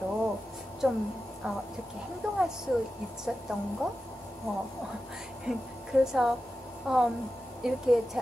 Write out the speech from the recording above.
좀 이렇게 행동할 수 있었던 거? 그래서 이렇게.